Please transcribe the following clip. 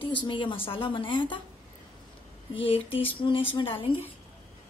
उसमें ये मसाला बनाया था, ये 1 टीस्पून है, इसमें डालेंगे।